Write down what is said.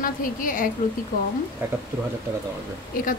থেকে এক রতি কম। 71,000 টাকা দাম আসবে।